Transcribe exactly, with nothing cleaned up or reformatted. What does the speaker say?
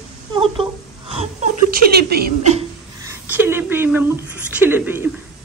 Mutlu, mutlu kelebeğim. Kelebeğime, mutsuz kelebeğim.